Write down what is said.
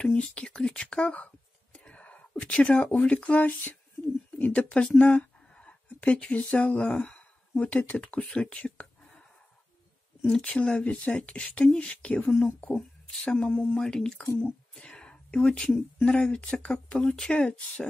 тунисских крючках. Вчера увлеклась и допоздна опять вязала вот этот кусочек. Начала вязать штанишки внуку, самому маленькому. И очень нравится, как получается.